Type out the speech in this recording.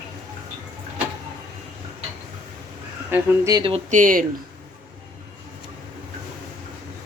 এখন দিয়ে দেবো তেল।